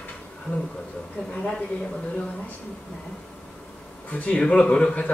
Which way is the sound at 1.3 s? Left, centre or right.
Centre.